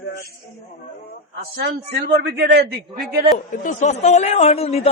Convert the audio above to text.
আসেন সিলভার ব্রিগেডের দিক ব্রিগেডে। একটু সস্তা হলে হয়তো নিতে।